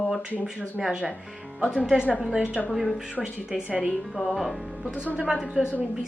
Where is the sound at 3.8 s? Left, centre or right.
Centre.